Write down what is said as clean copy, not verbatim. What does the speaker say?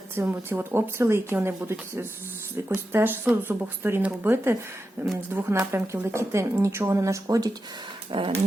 Ці от обстріли, які вони будуть якось теж з обох сторін робити, з двох напрямків летіти, нічого не нашкодять.